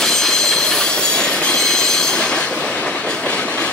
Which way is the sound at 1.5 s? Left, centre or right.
Centre.